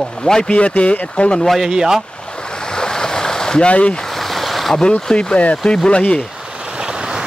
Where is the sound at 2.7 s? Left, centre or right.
Centre.